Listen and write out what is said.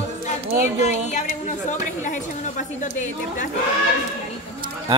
Una tienda y abren unos sobres y las echan en unos vasitos de plástico.